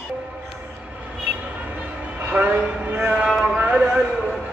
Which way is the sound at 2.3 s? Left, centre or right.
Right.